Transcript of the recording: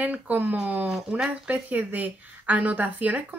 Como una especie de anotaciones.